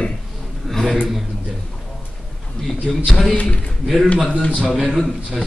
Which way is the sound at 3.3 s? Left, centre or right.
Left.